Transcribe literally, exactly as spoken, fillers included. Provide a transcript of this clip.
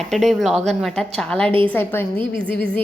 Saturday vlog అనమాట. చాలా days అయిపోయింది, బిజీ బిజీ.